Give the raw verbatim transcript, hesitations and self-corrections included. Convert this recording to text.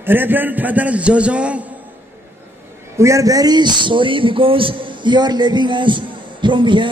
Reverend Father Jojo, we are very sorry because you are leaving us from here.